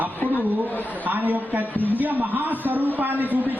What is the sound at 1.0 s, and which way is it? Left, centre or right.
A man's voice, right.